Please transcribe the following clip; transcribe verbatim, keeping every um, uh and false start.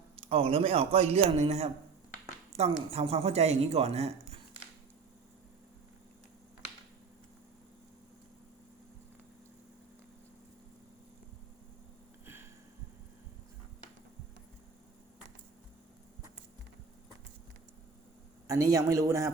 ออกหรือไม่ออกก็อีกเรื่องหนึ่งนะครับ ต้องทำความเข้าใจอย่างนี้ก่อนนะฮะ อันนี้ยังไม่รู้นะครับ